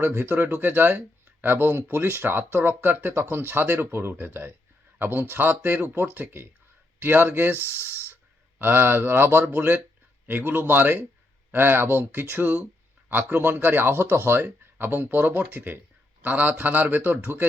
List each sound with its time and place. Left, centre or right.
0.0 s speech: right